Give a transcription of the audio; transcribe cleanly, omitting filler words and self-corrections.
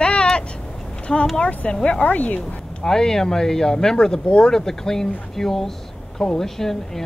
That, Tom Larson, where are you? I am a member of the board of the Clean Fuels Coalition.